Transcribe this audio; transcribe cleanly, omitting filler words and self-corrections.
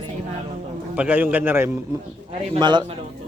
Sa ibabaw. Pag yung ganyan rin, Ari, maluto.